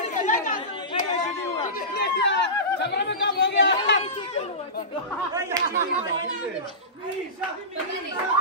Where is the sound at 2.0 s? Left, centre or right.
Left.